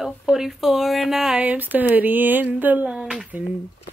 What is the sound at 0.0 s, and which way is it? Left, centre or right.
Speech, centre.